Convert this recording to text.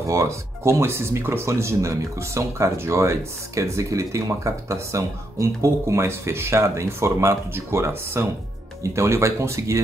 Voz. Como esses microfones dinâmicos são cardioides, quer dizer que ele tem uma captação um pouco mais fechada, em formato de coração, então ele vai conseguir